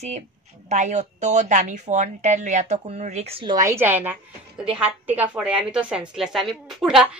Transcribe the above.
ভাই, অত দামি ফোনটা লইয়া তো কোনো রিস্ক লওয়াই যায় না, যদি হাত থেকে পড়ে আমি তো সেন্সলেস, আমি পুরা।